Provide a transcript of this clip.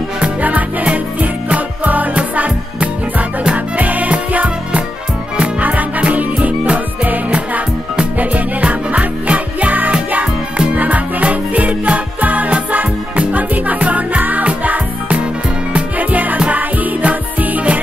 La magia del circo colosal. Y un salto trapecio arranca mil gritos de verdad. Ya viene la magia, ya, ya. La magia del circo colosal, con cinco astronautas que el cielo ha traído, si.